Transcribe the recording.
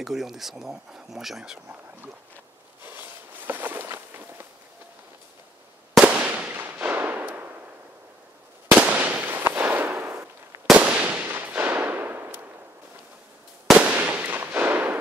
Rigoler en descendant, au moins j'ai rien sur moi. Allez, go.